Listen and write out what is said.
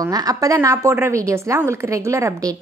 அப்போ தான் நான் போடுற வீடியோஸ்லாம் உங்களுக்கு ரெகுலர் அப்டேட்.